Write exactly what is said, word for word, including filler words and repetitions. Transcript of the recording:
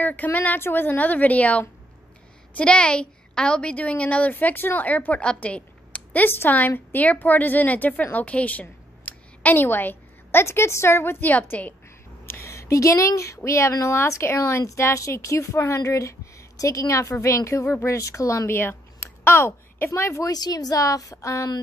Coming at you with another video. Today, I will be doing another fictional airport update. This time, the airport is in a different location. Anyway, let's get started with the update. Beginning, we have an Alaska Airlines Dash eight Q four hundred taking off for Vancouver, British Columbia. Oh, if my voice seems off, um,